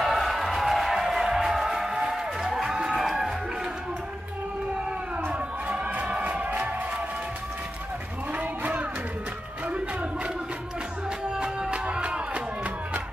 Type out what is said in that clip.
Are you guys ready for some more show?